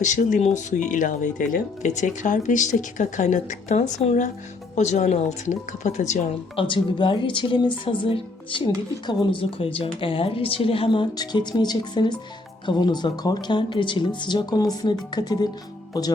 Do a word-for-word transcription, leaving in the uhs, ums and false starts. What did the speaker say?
Kaşığı limon suyu ilave edelim ve tekrar beş dakika kaynattıktan sonra ocağın altını kapatacağım. Acı biber reçelimiz hazır. Şimdi bir kavanoza koyacağım. Eğer reçeli hemen tüketmeyecekseniz kavanoza korken reçelin sıcak olmasına dikkat edin.